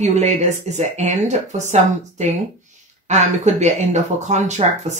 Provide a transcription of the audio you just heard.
You ladies, is an end for something. It could be an end of a contract for